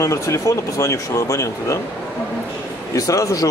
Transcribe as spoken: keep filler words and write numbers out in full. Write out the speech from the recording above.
Номер телефона позвонившего абонента, да? И сразу же.